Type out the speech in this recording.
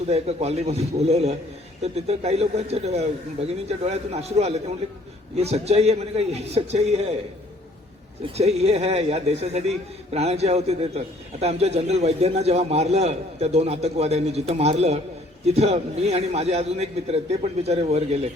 सुद्धा एका कॉलनीमध्ये बोलवलं, तर तिथं काही लोकांच्या भगिनींच्या डोळ्यातून अश्रू आले. ते म्हटले, "ये सच्चाई है." म्हणे का, ये सच्चाई है, सच्चाई ये है. या देशासाठी प्राणाची आहुती देतात. आता आमच्या जनरल वैद्यांना जेव्हा मारलं त्या दोन आतंकवाद्यांनी, जिथं मारलं तिथं मी आणि माझे अजून एक मित्र आहेत, ते पण बिचारे वर गेले.